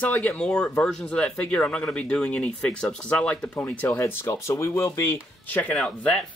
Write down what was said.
Until I get more versions of that figure, I'm not going to be doing any fix-ups because I like the ponytail head sculpt. So we will be checking out that.